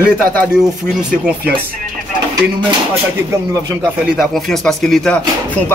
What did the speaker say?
Leta ta dwe ofri nou se konfyans. E nou menm antanke gang nou pap janm ka fè leta konfyans paske leta fon.